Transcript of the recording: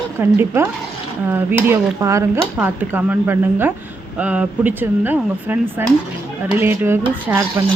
கண்டிப்பாக வீடியோவை பாருங்கள், பார்த்து கமெண்ட் பண்ணுங்கள். பிடிச்சிருந்தா உங்கள் ஃப்ரெண்ட்ஸ் அண்ட் ரிலேட்டிவ்க்கு ஷேர் பண்ணுங்கள்.